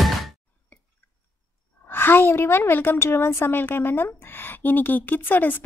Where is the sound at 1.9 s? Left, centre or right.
Left.